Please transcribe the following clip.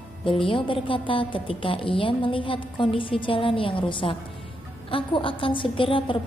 Beliau berkata ketika ia melihat kondisi jalan yang rusak, "Aku akan segera.